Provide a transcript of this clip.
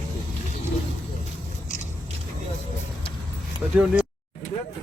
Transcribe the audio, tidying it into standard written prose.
Jadi.